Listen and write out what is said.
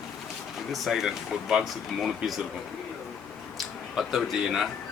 இது சைரன். ஒரு பாக்ஸுக்கு 3 பீஸ் இருக்கும். பற்ற வச்சிங்கன்னா.